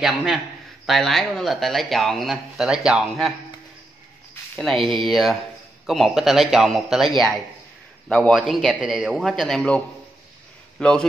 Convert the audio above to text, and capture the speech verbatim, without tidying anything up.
Trăm ha. Tay lái của nó là tay lái tròn nè, tay lái tròn ha. Cái này thì có một cái tay lái tròn, một tay lái dài. Đầu bò chén kẹp thì đầy đủ hết cho anh em luôn. Lô số.